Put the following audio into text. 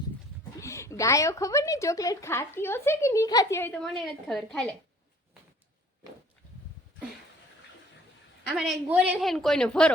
ગાયો ખબર નહીં ચોકલેટ ખાતી હશે કે નહીં ખાતી હોય તો મને નથી ખબર. ખાઈ લે. આમાં ગોરેલ હે ને કોઈનો ભરો.